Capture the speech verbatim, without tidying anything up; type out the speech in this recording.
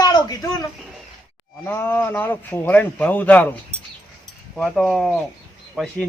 દાડો કીધું ને. અને નાનો ફોહલાઈને ભાવ ઉતારો તો પછી.